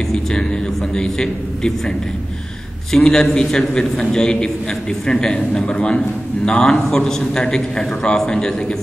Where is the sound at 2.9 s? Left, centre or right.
Centre; by 6.0 s left.